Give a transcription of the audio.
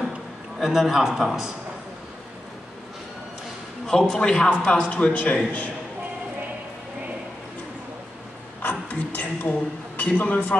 And then half pass. Hopefully half pass to a change. Upbeat tempo. Keep them in front.